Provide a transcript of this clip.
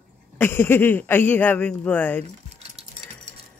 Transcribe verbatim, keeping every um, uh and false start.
Are you having fun?